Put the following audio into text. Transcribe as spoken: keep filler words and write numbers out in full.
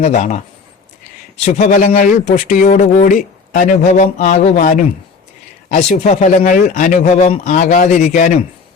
താണ്. ശുഭഫലങ്ങൾ പുഷ്ടിയോടുകൂടി അനുഭവം ആകുവാനും അശുഭഫലങ്ങൾ അനുഭവം ആകാതിരിക്കാനും.